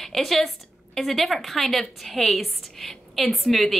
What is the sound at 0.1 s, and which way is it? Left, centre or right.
A woman's voice, centre.